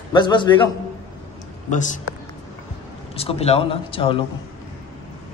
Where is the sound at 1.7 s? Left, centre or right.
Left.